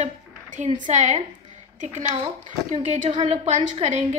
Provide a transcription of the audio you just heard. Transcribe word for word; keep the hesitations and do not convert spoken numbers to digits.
Thin सा है, thick ना हो, क्योंकि जब हम लोग पंच करेंगे।